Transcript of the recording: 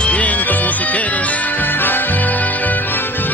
Vientos musiqueros.